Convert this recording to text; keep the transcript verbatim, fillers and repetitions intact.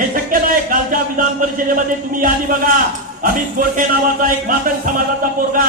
हे शक्य नाही. कालच्या विधान परिषदेमध्ये तुम्ही यादी बघा, अमित गोरखे नावाचा एक मातंग समाजाचा पोरगा.